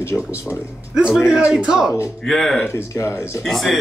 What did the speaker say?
The joke was funny. This really how he talk. Yeah. His guys. He said.